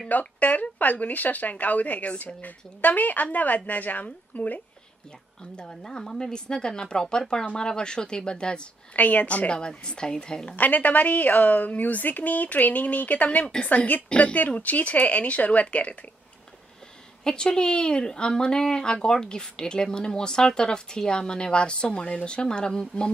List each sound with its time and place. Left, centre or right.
0.1 s speech: left
5.6 s a woman's voice: left
8.9 s a woman's voice: left
9.6 s a woman's voice: left
10.5 s a woman's voice: left
17.2 s a woman's voice: centre